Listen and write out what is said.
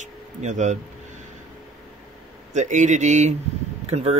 You know, the A to D conversion.